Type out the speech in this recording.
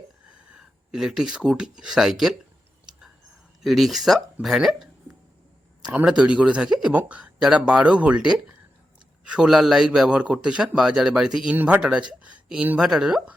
Electric scooty, cycle, রিক্সা, ভ্যানের আমরা তৈরি করে থাকি। এবং যারা 12 ভোল্টের সোলার লাইট ব্যবহার করতে চান বা যারা বাড়িতে ইনভার্টার আছে, ইনভার্টারেরও।